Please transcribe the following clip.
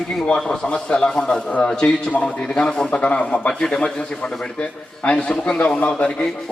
Drinking water సమస్య లేకుండా చేయొచ్చు మనం. ఇది కానీ కొంతగానో budget emergency fund పెడితే ఆయన సుముఖంగా ఉన్నారు దానికి.